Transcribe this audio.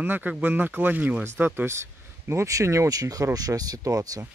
Она как бы наклонилась, да, то есть, ну вообще не очень хорошая ситуация.